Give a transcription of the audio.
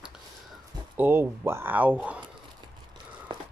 Oh, wow.